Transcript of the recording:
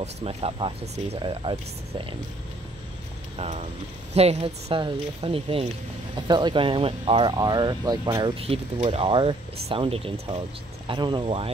Most of my thought processes are the same. Hey, that's a funny thing. I felt like when I went RR, like when I repeated the word R, it sounded intelligent. I don't know why.